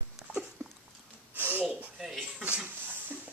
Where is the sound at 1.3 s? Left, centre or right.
Right.